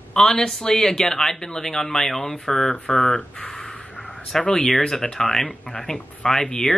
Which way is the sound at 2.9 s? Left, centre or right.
Left.